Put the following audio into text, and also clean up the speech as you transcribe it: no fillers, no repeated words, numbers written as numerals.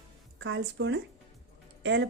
1/4 spoon.